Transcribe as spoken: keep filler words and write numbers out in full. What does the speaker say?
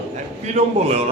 পিরম বলে ওরা।